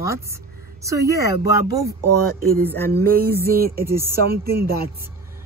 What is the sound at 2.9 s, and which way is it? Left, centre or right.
Music, right.